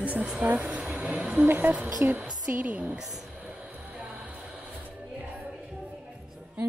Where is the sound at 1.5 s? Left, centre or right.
Right.